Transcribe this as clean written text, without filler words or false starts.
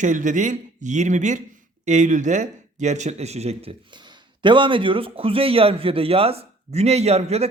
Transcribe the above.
Eylül'de değil 21 Eylül'de gerçekleşecekti. Devam ediyoruz. Kuzey yarımkürede yaz, güney yarımkürede